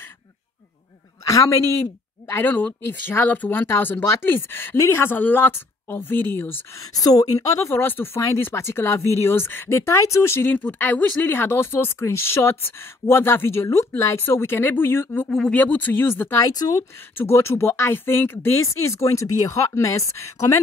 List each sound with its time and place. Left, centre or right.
1.2 s a woman's voice: left
2.4 s speech: left
6.8 s speech: left
7.7 s speech: left
16.3 s speech: left
17.2 s speech: left